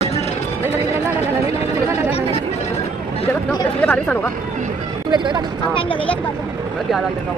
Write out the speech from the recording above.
नहीं नहीं नहीं नहीं नहीं नहीं नहीं नहीं नहीं। इधर ना बाद में होगा। हाँ। टाइम लगेगा तो बाद में। बड़ा प्यारा इधर का।